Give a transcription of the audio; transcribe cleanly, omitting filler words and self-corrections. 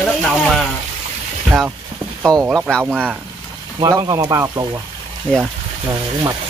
Lóc đồng à. Đâu? Ồ, lóc đồng à. Qua con ba mập lù à. Dạ. Rồi cũng mập.